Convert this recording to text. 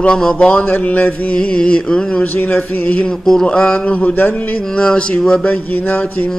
رمضان الذي أنزل فيه القرآن هدى للناس وبينات.